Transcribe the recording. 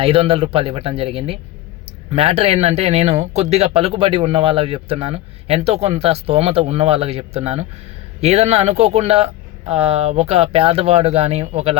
500 రూపాయలు ఇవ్వటం జరిగింది. మ్యాటర్ ఏంటంటే, నేను కొద్దిగా పలుకుబడి ఉన్న వాళ్ళకి చెప్తున్నాను, ఎంతో కొంత స్తోమత ఉన్న వాళ్ళకి చెప్తున్నాను. ఏదన్నా అనుకోకుండా ఒక పేదవాడు కానీ ఒక